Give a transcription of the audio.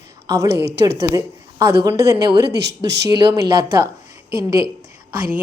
അവൾ ഏറ്റെടുത്തത്. അതുകൊണ്ട് തന്നെ ഒരു ദുശ്ശീലവുമില്ലാത്ത എന്റെ അനിയൻ.